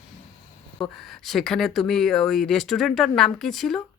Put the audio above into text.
সেখানে তুমি ওই রেস্টুরেন্টটার নাম কী ছিল?